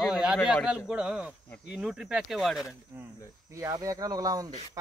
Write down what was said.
50 ఎకరాలకు కూడా ఈ న్యూట్రీ ప్యాకే వాడారండి. మీ 50 ఎకరాలు ఒకలా ఉంది.